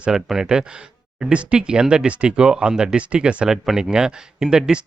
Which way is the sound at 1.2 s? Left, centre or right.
Right.